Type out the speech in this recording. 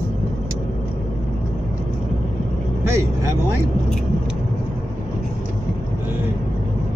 Hey, Hameline. Hey.